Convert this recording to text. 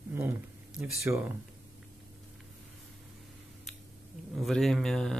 Ну, и все. Время.